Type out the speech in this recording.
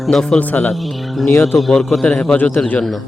নফল সালাত নিয়ত ও বরকতের হেফাজতের জন্য।